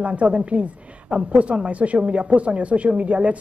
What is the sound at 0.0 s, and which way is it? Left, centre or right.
A woman's voice, right.